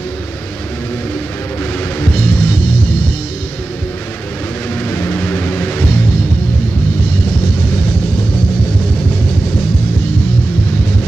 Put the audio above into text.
(no speech)